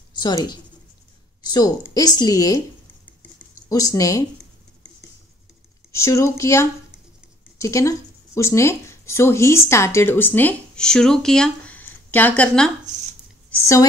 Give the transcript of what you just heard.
sorry, सो इसलिए उसने शुरू किया, ठीक है ना, उसने, सो he started, उसने शुरू किया क्या करना,